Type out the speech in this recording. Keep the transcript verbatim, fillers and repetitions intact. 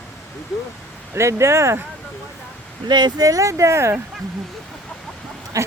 Les deux. Les deux. Les c'est les deux.